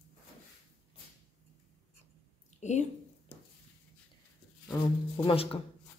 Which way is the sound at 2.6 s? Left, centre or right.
Left.